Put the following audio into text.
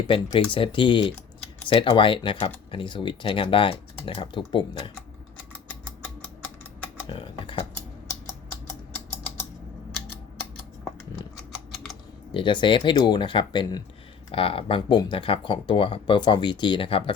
เป็น preset ที่เซตเอาไว้นะครับ อันนี้สวิตช์ใช้งานได้นะครับ ทุกปุ่มนะ นะครับ เดี๋ยวจะเซฟให้ดูนะครับ เป็น บางปุ่มนะครับของตัว Perform VG นะครับ